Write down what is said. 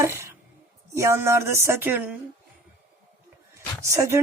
Yanlarda Satürn. Satürn.